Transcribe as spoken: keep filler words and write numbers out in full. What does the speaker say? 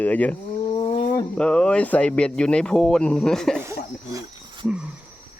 เยอะ โอ้ยใส่เบ็ดอยู่ในโพน